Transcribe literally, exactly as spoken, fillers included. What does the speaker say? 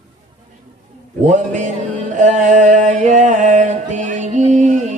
Wa min ayatihi.